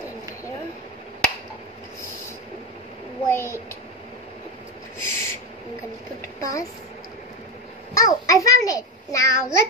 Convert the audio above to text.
In here. Wait. I'm gonna put the bus. Oh, I found it. Now let's.